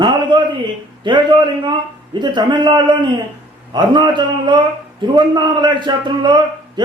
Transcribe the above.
నాలుగోది తేజోలింగం. ఇది తమిళనాడులోని అరుణాచలంలో తిరువన్నామలై క్షేత్రంలో.